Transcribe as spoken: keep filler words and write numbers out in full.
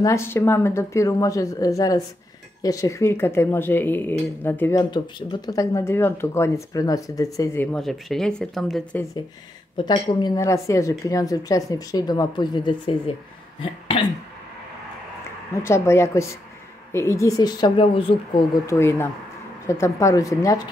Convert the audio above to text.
Naście mamy dopiero, może zaraz jeszcze chwilkę, tej może i, i na dziewiątą, bo to tak na dziewiątą goniec przynosi decyzję, może przyniesie tą decyzję, bo tak u mnie nieraz jest, że pieniądze wcześniej przyjdą, a później decyzję. No trzeba jakoś, i, i dzisiaj szczawlową zupkę gotuję nam, że tam paru ziemniaczki.